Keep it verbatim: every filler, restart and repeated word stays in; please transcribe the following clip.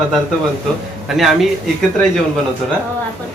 पदार्थ बनतो आणि आम्ही एकत्रही जेवण बनवतो ना. हो, आपण.